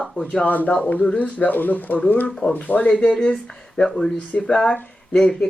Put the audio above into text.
Ocağında oluruz ve onu korur, kontrol ederiz ve o Lucifer levh-i.